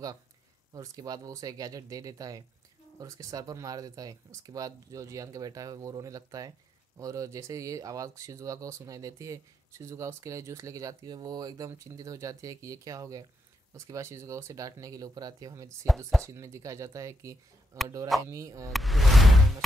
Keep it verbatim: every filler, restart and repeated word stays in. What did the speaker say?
और उसके बाद वो उसे गैजेट दे देता है और उसके सर पर मार देता है। उसके बाद जो जियान का बेटा है वो रोने लगता है और जैसे ये आवाज़ शिजुका को सुनाई देती है, शिजुका उसके लिए जूस लेके जाती है। वो एकदम चिंतित हो जाती है कि ये क्या हो गया। उसके बाद शिजुका उसे डांटने के लिए ऊपर आती है। हमें दूसरे सीन में दिखाया जाता है कि डोराएमी।